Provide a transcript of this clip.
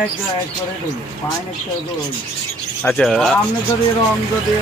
আচ্ছা, আপনি যদি রং যদি।